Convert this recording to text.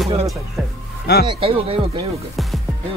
കൈ വെക്ക്, കൈ വെക്ക്, കൈ വെക്ക്.